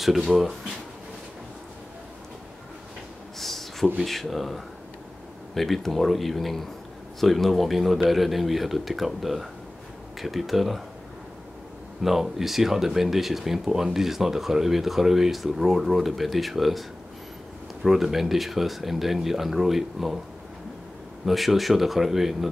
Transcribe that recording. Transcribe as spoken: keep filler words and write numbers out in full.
Suitable footbridge, uh, maybe tomorrow evening. So if no vomiting, no diarrhea, then we have to take out the catheter lah. Now, you see how the bandage is being put on. This is not the correct way. The correct way is to roll, roll the bandage first. Roll the bandage first, and then you unroll it. No, no, show, show the correct way. No.